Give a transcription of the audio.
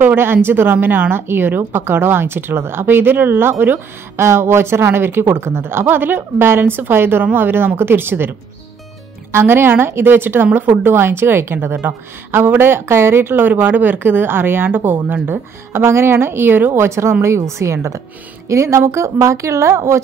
ഇവിടെ 5 ദിർഹമിനാണ് ഈ ഒരു പക്കോട വാങ്ങിച്ചിട്ടുള്ളത്. അപ്പോൾ ഇതിലുള്ള ഒരു വോച്ചറാണ് ഇവർക്ക് കൊടുക്കുന്നത്. അപ്പോൾ അതിൽ ബാലൻസ് 5 ദിർഹമും അവർ നമുക്ക് തിരിച്ചു തരും. അങ്ങനെയാണ് ഇത് വെച്ചിട്ട് നമ്മൾ ഫുഡ് വാങ്ങിച്ച് കഴിക്കേണ്ടത് കേട്ടോ. അപ്പോൾ ഇവിടെ കയറിയിട്ടുള്ള ഒരുപാട് പേർക്ക് ഇത് അറിയാണ്ട് പോകുന്നുണ്ട്. അപ്പോൾ അങ്ങനെയാണ് ഈ ഒരു വോച്ചർ നമ്മൾ യൂസ് ചെയ്യേണ്ടത്. ഇനി നമുക്ക് ബാക്കിയുള്ള